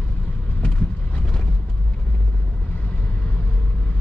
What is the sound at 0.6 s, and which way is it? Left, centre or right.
Vehicle, left.